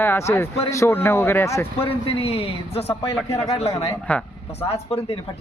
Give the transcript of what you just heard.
असं सोडणं वगैरे असं? आजपर्यंत त्यांनी जसा पहिला फेरा काढला का नाही, तसा आजपर्यंत त्यांनी फाटी.